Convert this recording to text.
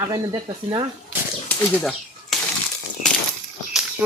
আগাই না দেখতেছি না, এই যেটা।